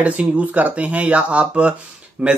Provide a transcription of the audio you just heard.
Medicine use करते हैं या आप।